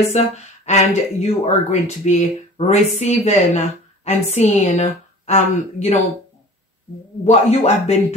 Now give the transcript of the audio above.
And you are going to be receiving and seeing, you know, what you have been